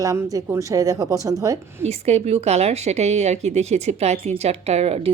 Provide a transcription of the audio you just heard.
যে কোন শাড়ি দেখো পছন্দ হয়। Sky blue colour, সেটাই আর কি দেখিয়েছি, প্রায় 3-4টার।